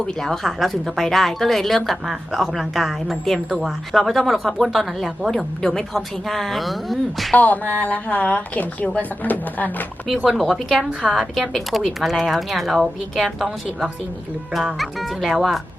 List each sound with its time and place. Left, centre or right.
0.0 s speech: centre
7.3 s speech: left
10.2 s speech: centre